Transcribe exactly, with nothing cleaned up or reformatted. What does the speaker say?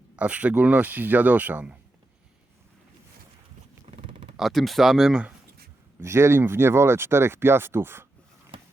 A w szczególności Dziadoszan. A tym samym wzięli w niewolę czterech Piastów.